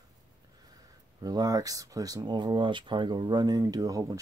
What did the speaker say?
Relax, play some Overwatch, probably go running, do a whole bunch